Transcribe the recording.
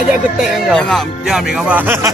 Dia aku tag kau. Jangan ambil gambar.